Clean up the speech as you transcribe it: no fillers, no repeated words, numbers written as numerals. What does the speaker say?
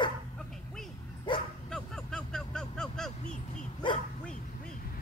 Okay, weave. Go, go, go, go, go, go, go. Weave, weave, weave, weave, weave.